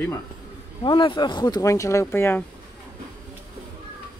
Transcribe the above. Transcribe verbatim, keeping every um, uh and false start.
Prima. Gewoon even een goed rondje lopen, ja.